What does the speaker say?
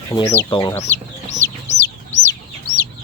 อันนี้ตรงๆครับ